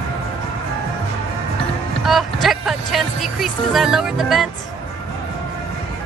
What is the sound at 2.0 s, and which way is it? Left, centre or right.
Speech, centre.